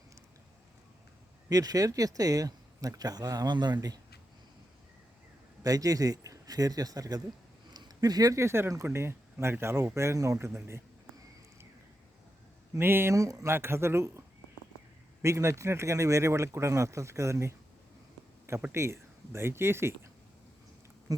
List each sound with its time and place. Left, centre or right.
1.5 s speech: right
3.8 s speech: right
5.6 s speech: right
7.7 s a sound: right
8.4 s speech: right
12.7 s speech: right
13.1 s speech: right
13.5 s speech: right
18.7 s speech: right
21.1 s insect: right